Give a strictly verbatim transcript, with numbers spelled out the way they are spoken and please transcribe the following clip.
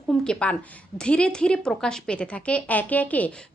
হুমকি পান। ধীরে ধীরে প্রকাশ পেতে থাকে একে একে।